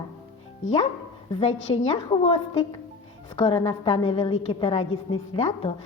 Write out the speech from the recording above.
Я зайченя Хвостик. Скоро настане велике та радісне свято.